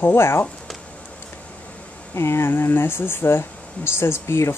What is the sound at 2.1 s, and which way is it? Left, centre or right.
A woman's voice, left.